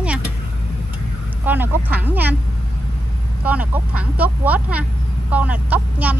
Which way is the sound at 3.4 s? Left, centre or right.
Centre.